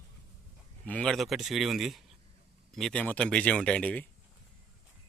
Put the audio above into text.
ముంగడిది ఒకటి సీడీ ఉంది, మిగతా మొత్తం బీజే ఉంటాయండి ఇవి.